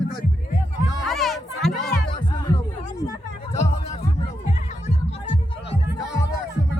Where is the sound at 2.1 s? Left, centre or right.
Centre.